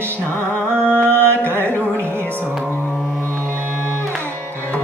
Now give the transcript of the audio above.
Krishna ಕರುಣಿಸೋ.